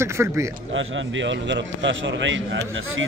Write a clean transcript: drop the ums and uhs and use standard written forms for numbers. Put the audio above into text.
في البيع. اش غنبيعوا البقرة 13 40 عندنا.